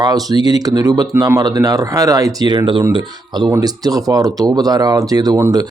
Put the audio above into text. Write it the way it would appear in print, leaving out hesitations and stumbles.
സ്വീകരിക്കുന്ന രൂപത്തിൽ നാം അതിന് അർഹരായി തീരേണ്ടതുണ്ട്. അതുകൊണ്ട് ഇസ്തിഗ്ഫാർ, തൗബ ധാരാളം ചെയ്തുകൊണ്ട്.